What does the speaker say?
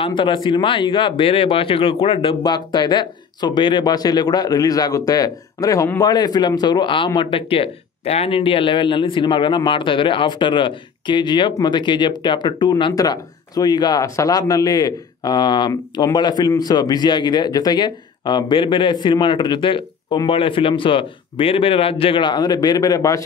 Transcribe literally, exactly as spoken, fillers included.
Kantara cinema ಈಗ ಬೇರೆ ಭಾಷೆಗಳು ಕೂಡ ಡಬ್ ಆಗ್ತಾ ಇದೆ. ಸೊ ಬೇರೆ ಭಾಷೆಯಲ್ಲೇ ಕೂಡ ರಿಲೀಸ್ ಆಗುತ್ತೆ. ಅಂದರೆ ಹೊಂಬಾಳೆ ಫಿಲಮ್ಸ್ ಅವರು ಆ ಮಟ್ಟಕ್ಕೆ ಪ್ಯಾನ್ ಇಂಡಿಯಾ ಲೆವೆಲ್ನಲ್ಲಿ ಸಿನಿಮಾಗಳನ್ನು ಮಾಡ್ತಾ ಇದ್ದಾರೆ after K G F ಮತ್ತು K G F chapter two ನಂತರ. ಸೊ ಈಗ ಸಲಾರ್ನಲ್ಲಿ ಹೊಂಬಾಳೆ ಫಿಲ್ಮ್ಸ್ ಬ್ಯುಸಿಯಾಗಿದೆ. ಜೊತೆಗೆ ಬೇರೆ ಬೇರೆ ಸಿನಿಮಾ ನಟರ ಜೊತೆ ಹೊಂಬಾಳೆ ಫಿಲಮ್ಸ್ ಬೇರೆ ಬೇರೆ ರಾಜ್ಯಗಳ ಅಂದರೆ ಬೇರೆ ಬೇರೆ ಭಾಷೆ.